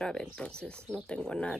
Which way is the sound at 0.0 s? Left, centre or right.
Centre.